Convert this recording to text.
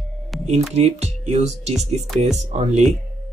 Encrypt use disk space only.